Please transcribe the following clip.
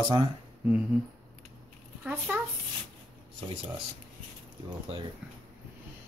On it? Mm-hmm. Hot sauce? Soy sauce. Give a little flavor.